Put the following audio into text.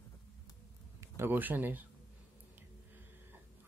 The question is,